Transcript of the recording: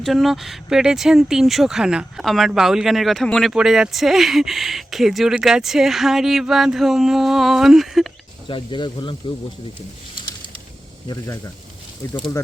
জন্য পেরেছেন 300খানা। আমার বাউল গানের কথা মনে পড়ে যাচ্ছে, খেজুর গাছে হাঁড়ি বাঁধো মন। চার জায়গায় ঘুরলাম, কেউ বসে দিচ্ছে না। যেটা জায়গা ওই দখলদার।